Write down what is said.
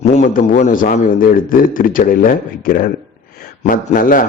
ஊமத்தம்பூவை சுவாமி வந்து எடுத்து திருச்சடையில் வைக்கிறார். நல்லா.